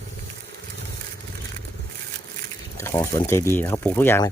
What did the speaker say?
เจ้าของสวนใจดีนะครับปลูกทุกอย่างเลย